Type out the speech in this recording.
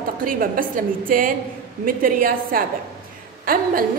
تقريبا بس ل 200 متر يا سابع. أما.